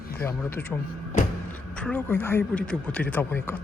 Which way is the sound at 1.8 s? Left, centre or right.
Centre.